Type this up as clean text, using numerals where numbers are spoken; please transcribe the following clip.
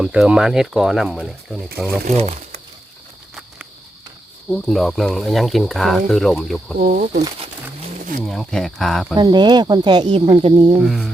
เติมมันเฮ็ดกอนำมื้อนี้ตัวนี้เพิ่งนกโยง อู้ดอกหนึ่งอันยังกินขาคือลมอยู่พุ่น โอ้คุณ อันยังแถขาพุ่น เพิ่นเด้คนแท้อิ่มเพิ่นก็หนี้